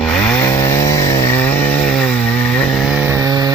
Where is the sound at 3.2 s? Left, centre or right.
Right.